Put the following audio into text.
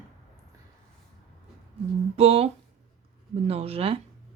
Bo mnożę.